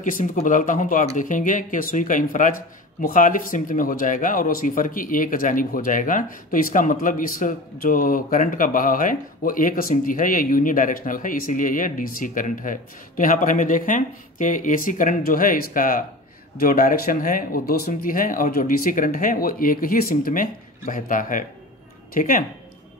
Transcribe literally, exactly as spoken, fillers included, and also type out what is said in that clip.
की सिमत को बदलता हूं तो आप देखेंगे कि सुई का इंफराज मुखालिफ सिमत में हो जाएगा और वो सिफर की एक जानिब हो जाएगा। तो इसका मतलब इस जो करंट का बहाव है वो एक सिमती है या यूनी डायरेक्शनल है, इसीलिए यह डीसी करंट है। तो यहाँ पर हमें देखें कि एसी करंट जो है इसका जो डायरेक्शन है वो दो सिमती है और जो डीसी करंट है वो एक ही सिमत में बहता है, ठीक है।